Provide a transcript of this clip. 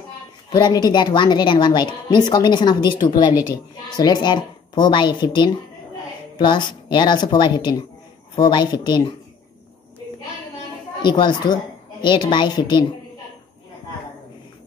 Probability that one red and one white means combination of these two probability. So let's add 4 by 15 plus here also 4 by 15, 4 by 15 equals to 8 by 15.